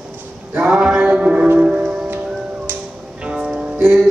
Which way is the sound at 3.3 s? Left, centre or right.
Centre.